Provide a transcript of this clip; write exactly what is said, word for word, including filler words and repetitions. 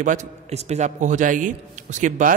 बाद स्पेस आपको हो जाएगी। उसके बाद।